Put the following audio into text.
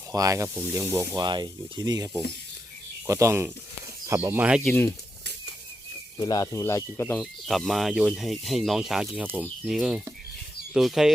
ควายครับผมเลี้ยงบัวควายอยู่ที่นี่ครับผม ก็ต้อง ขับออกมาให้กิน เวลาถึงเวลากินก็ต้องกลับมาโยนให้น้องช้างกินครับผม นี่ก็ ตูดใคร